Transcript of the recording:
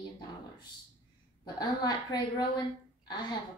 But unlike Craig Rowan, I have a